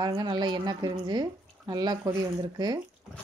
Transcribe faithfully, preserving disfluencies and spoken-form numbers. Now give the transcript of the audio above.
பாருங்கள், நல்லா எண்ணெய் பிரிஞ்சு நல்லா கொதி வந்திருக்கு.